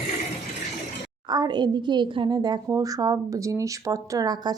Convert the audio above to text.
আর এদিকে এখানে দেখো সব জিনিসপত্র রাখা।